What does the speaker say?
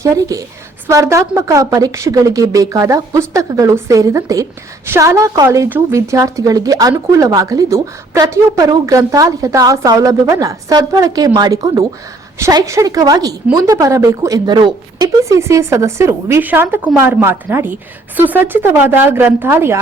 ರಿಗೆ ಸ್ಪರ್ಧಾತ್ಮಕ ಪರೀಕ್ಷೆಗಳಿಗೆ ಬೇಕಾದ ಪುಸ್ತಕಗಳು ಸೇರಿದಂತೆ ಶಾಲಾ ಕಾಲೇಜು ವಿದ್ಯಾರ್ಥಿಗಳಿಗೆ ಅನುಕೂಲವಾಗಲಿದ್ದು, ಪ್ರತಿಯೊಬ್ಬರೂ ಗ್ರಂಥಾಲಯದ ಸೌಲಭ್ಯವನ್ನು ಸದ್ಬಳಕೆ ಮಾಡಿಕೊಂಡು ಶೈಕ್ಷಣಿಕವಾಗಿ ಮುಂದೆ ಬರಬೇಕು ಎಂದರು. ಕೆಪಿಸಿಸಿ ಸದಸ್ಯರು ವಿ ಶಾಂತಕುಮಾರ್ ಮಾತನಾಡಿ, ಸುಸಜ್ಜಿತವಾದ ಗ್ರಂಥಾಲಯ.